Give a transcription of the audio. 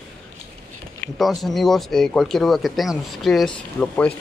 Entonces, amigos, cualquier duda que tengan, nos escribes, lo puedes.